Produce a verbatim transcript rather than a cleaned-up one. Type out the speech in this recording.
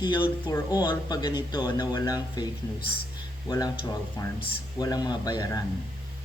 Shield for all pag ganito na walang fake news, walang troll farms, walang mga bayaran.